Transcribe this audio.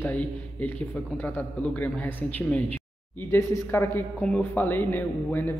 Aí, ele que foi contratado pelo Grêmio recentemente. E desses caras aqui, como eu falei, né, o Enner.